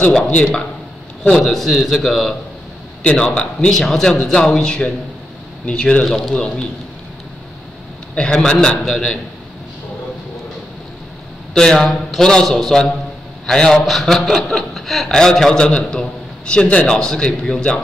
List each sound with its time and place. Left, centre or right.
0.3 s a man's voice: centre
1.3 s a man's voice: centre
6.0 s a man's voice: centre
8.1 s a man's voice: centre
11.5 s a man's voice: centre